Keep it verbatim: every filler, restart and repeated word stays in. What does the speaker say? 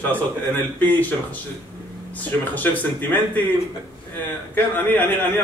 אפשר לעשות N L P שמחשב סנטימנטים, כן, אני, אני, אני.